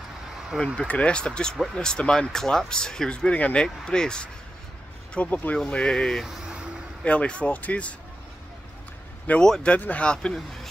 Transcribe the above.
I'm in Bucharest. I've just witnessed a man collapse. He was wearing a neck brace, probably only early 40s. Now what didn't happen,